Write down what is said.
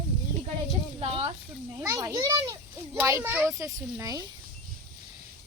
ఇక్కడైతే ఫ్లవర్స్ ఉన్నాయి, white roses ఉన్నాయి.